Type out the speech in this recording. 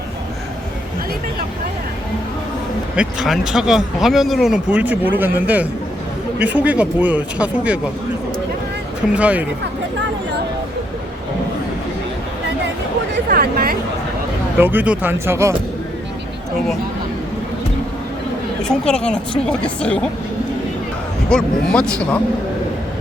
อันนี้ไปกับใครอ่ะ 이 단차가 화면으로는 보일지 모르겠는데 이 소개가 보여요. 차 소개가 틈 사이로. ขับเทสลาเลยเหรอไหนๆมีผู้โดยสารไหม 여기도 단차가 여봐, 손가락 하나 들어가겠어요? 이걸 못 맞추나?